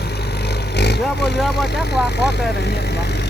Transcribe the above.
เหลือบ่เหลือบ่จักว่า ขอแต่ได้เฮ็ดว่า